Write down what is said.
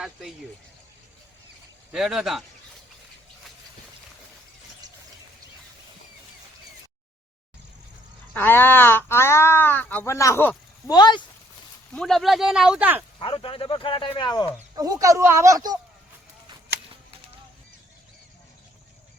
થઈ ગયો. લેડો તા. આયા આયા, હવે નાહો બોસ, હું ડબલા જઈને આવું તાણ. હારું, તને જબર ખરા ટાઈમે આવો. હું કરું, આવો તો.